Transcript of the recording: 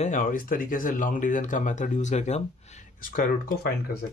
और इस तरीके से लॉन्ग डिवीजन का मेथड यूज करके हम स्क्वायर रूट को फाइंड कर सकते हैं।